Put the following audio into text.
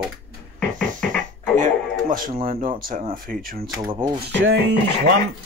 Yeah, lesson learned, don't take that feature until the bulbs change. Lamp.